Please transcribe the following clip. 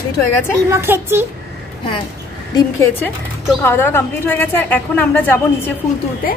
Complete হয়ে গেছে। ডিমও খেয়েছি। হ্যাঁ, ডিম খেয়েছে। তো খাওয়া দাওয়া কমপ্লিট হয়ে গেছে। আর এখন আমরা যাব নিচে ফুল তুলতে।